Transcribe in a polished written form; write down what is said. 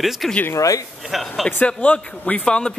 It is confusing, right? Yeah. Except look, we found the